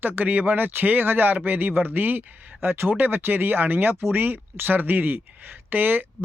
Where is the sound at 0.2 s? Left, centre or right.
Right.